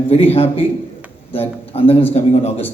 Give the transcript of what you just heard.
Very happy that Andhagan is coming on August.